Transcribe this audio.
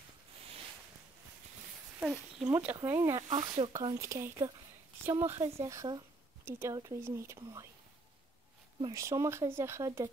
En je moet alleen naar de achterkant kijken. Sommigen zeggen, dit auto is niet mooi. Maar sommigen zeggen dat.